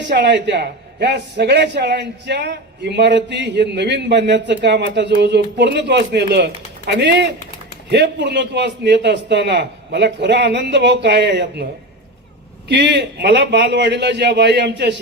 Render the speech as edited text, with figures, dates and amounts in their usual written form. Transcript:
शाळा आहेत त्या ह्या सगळ्या शाळांच्या इमारती हे नवीन बांधण्याचं काम आता जवळजवळ पूर्णत्वास नेलं. आणि हे पूर्णत्वास नेत असताना मला खरा आनंद भाऊ काय आहे यातनं की मला बालवाडीला ज्या बाई आमच्या.